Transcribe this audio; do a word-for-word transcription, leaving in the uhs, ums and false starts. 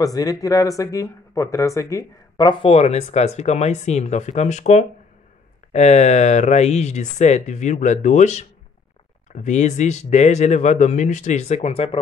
Fazer é tirar essa aqui, pode tirar essa aqui para fora, nesse caso, fica mais simples. Então, ficamos com é, raiz de sete vírgula dois vezes dez elevado a menos três. Isso aqui quando sai para